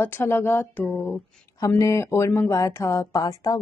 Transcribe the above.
अच्छा लगा तो हमने और मंगवाया था पास्ता।